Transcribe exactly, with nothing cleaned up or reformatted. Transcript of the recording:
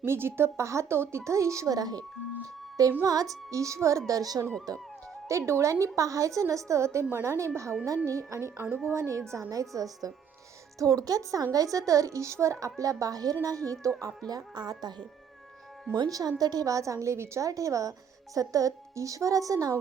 मी जिथं पाहतो तिथं ईश्वर आहे. तेव्हाच ईश्वर दर्शन होतं. ते डोळ्यांनी पाहायचं नसतं, ते मनाने, भावनांनी आणि अनुभवाने जाणायचं असतं. थोडक्यात सांगायचं तर ईश्वर आपल्या बाहेर नाही, तो आपल्या आत आहे. मन शांत ठेवा, चांगले विचार ठेवा, सतत ईश्वराचं नाव.